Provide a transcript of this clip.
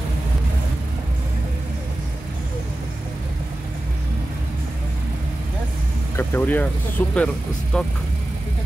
Categoría Super Stock.